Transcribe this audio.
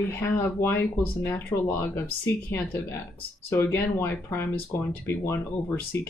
We have y equals the natural log of secant of x. So again, y prime is going to be 1 over secant.